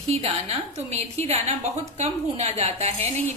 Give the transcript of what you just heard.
मेथी दाना, तो मेथी दाना बहुत कम भूना जाता है, नहीं।